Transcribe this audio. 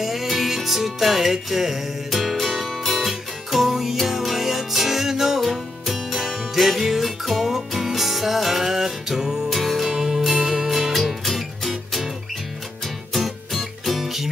伝えて、今夜はやつのデビューコンサート。